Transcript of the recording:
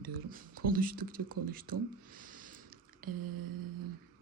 Diyorum. Konuştukça konuştum.